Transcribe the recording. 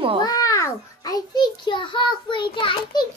Wow, I think you're halfway there. I think.